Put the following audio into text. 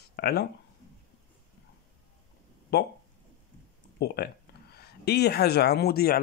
على tau OL. اي حاجة عموديه على.